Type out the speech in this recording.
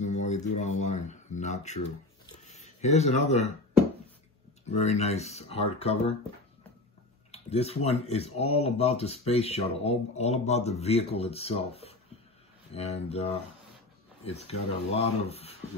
No more, they do it online. Not true. Here's another very nice hardcover. This one is all about the space shuttle, all about the vehicle itself. And it's got a lot of